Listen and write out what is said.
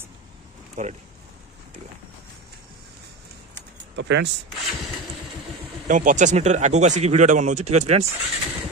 ଧର ଏଠି। ତ ଫ୍ରେଣ୍ଡସ୍, ମୁଁ 50 ମିଟର ଆଗକୁ ଆସିକି ଭିଡ଼ିଓଟା ବନାଉଛି, ଠିକ୍ ଅଛି ଫ୍ରେଣ୍ଡସ୍।